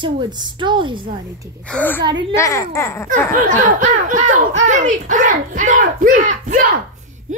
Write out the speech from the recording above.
Someone stole his lottery ticket, so we got another one. Ow, ow, ow, ow, hit me again, Mario!